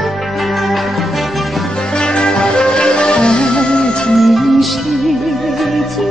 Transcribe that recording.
而今世。